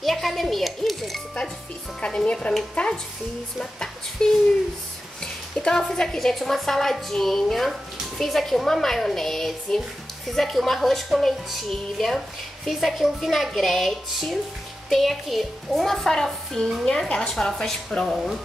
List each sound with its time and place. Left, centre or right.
0.0 s music: centre
2.0 s a woman's voice: centre